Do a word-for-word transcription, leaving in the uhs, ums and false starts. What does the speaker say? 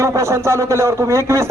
उपोषण चालू केल्यावर तुम्ही एकवीस.